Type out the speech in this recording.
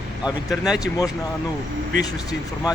А в інтернеті можна, ну, в більшості інформації.